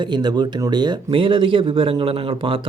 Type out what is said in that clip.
இந்த வீட்டினுடைய மேலதிக விவரங்களை நாங்கள் பார்த்தோம்.